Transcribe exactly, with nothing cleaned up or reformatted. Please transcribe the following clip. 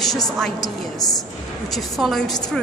Ideas, which if followed through.